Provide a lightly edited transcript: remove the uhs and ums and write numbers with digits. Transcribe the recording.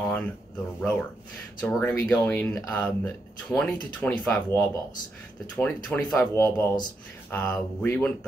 On the rower. So we're going to be going 20 to 25 wall balls. The 20 to 25 wall balls, we want.